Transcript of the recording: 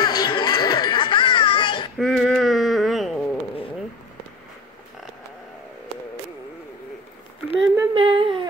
Bye-bye.